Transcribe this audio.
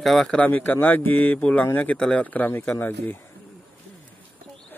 Kawah Keramikan lagi, pulangnya kita lewat Keramikan lagi.